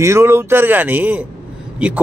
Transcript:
హీరోలు అవుతారు. కానీ ఈ